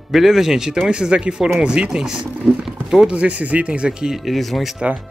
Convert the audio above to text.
Beleza, gente? Então esses aqui foram os itens. Todos esses itens aqui, eles vão estar